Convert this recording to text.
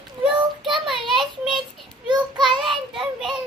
Blue, come on, let's mix blue color and red.